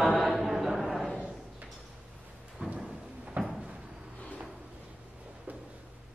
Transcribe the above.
In the highest.